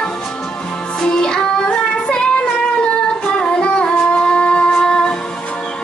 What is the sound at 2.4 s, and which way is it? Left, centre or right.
Singing, left.